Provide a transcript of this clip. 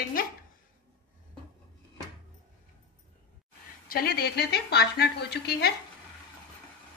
चलिए देख लेते हैं, 5 मिनट हो चुकी है।